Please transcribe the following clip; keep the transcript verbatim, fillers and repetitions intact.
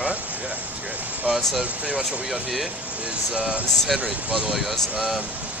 Alright? Yeah, it's great. Alright, so pretty much what we got here is, uh, this is Henry, by the way, guys. Um,